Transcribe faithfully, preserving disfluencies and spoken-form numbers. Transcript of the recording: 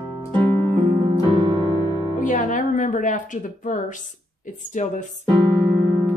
Oh yeah, and I remembered after the verse, it's still this.